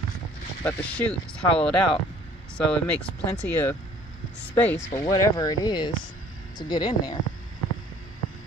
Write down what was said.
But the shoot is hollowed out, so it makes plenty of space for whatever it is to get in there.